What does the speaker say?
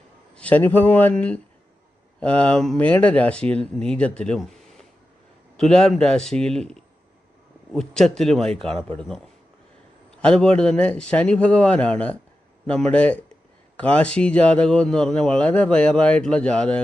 ശനി ഭഗവാനിൽ മേടരാശിയിൽ നീചത്തിലും തുലാം രാശിയിൽ ഉച്ചത്തിലുമായി കാണപ്പെടുന്നു. അതുപോലെ തന്നെ ശനി ഭഗവാനാണ് നമ്മുടെ കാശി ജാതകം എന്ന് പറഞ്ഞാൽ വളരെ റെയറായിട്ടുള്ള ജാതകങ്ങൾ.